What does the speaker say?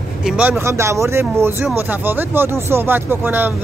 این بار می‌خوام در مورد موضوع متفاوت باهاتون صحبت بکنم.